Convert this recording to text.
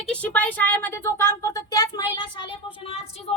की शिपाई शाळेमध्ये जो काम करतो त्याच महिला शालेय पोषण आहारशी.